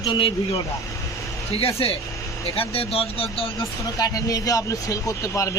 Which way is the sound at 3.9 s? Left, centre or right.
Left.